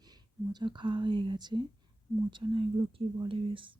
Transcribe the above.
মোচা খাওয়া হয়ে গেছে। মোচা না এগুলো কী বলে বেশ।